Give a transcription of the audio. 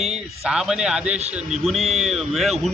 6 महिने आदेश निघूनही वेळ होऊन.